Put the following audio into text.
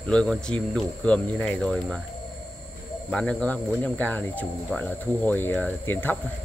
Nuôi con chim đủ cườm như này rồi mà bán cho các bác 400k thì chủ gọi là thu hồi tiền thóc.